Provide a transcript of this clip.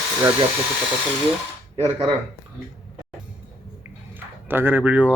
ये अभी आप लोग को पता चल गया। यार करण, तो अगर ये वीडियो।